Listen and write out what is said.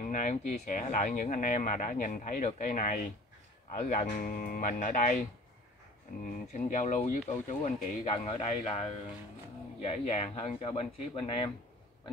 Hôm nay cũng chia sẻ lại những anh em mà đã nhìn thấy được cây này ở gần mình ở đây. Mình xin giao lưu với cô chú anh chị gần ở đây là dễ dàng hơn cho bên ship bên em.